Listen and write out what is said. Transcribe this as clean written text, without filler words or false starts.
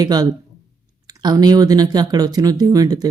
కాదు, అవని వదినకి అక్కడ వచ్చిన ఉద్యోగం ఏంటో.